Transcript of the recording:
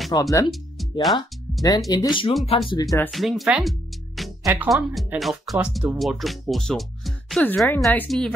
problem. Yeah. Then in this room comes with the ceiling fan, aircon, and of course the wardrobe also. So it's very nicely,